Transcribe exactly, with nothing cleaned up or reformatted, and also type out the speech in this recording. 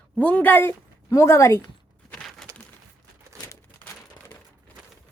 உங்கள் முகவரி.